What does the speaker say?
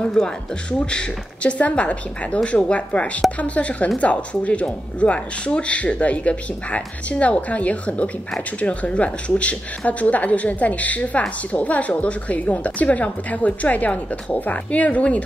软的梳齿，这三把的品牌都是 Wet Brush，他们算是很早出这种软梳齿的一个品牌。现在我看也很多品牌出这种很软的梳齿，它主打就是在你湿发、洗头发的时候都是可以用的，基本上不太会拽掉你的头发。因为如果你